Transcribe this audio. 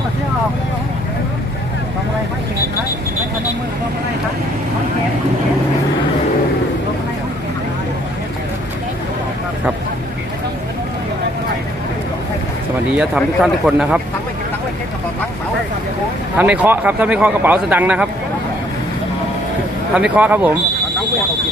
ครับ สวัสดีญาติธรรมทุกท่านทุกคนนะครับ ท่านไม่เคาะครับท่านไม่เคาะกระเป๋าสตางค์นะครับ ท่านไม่เคาะครับผม